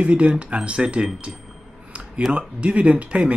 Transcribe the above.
Dividend uncertainty. Dividend payment.